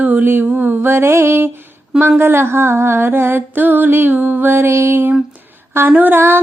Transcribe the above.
మంగళహారతులివ్వరే.